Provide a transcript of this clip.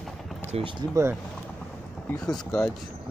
То есть либо их искать.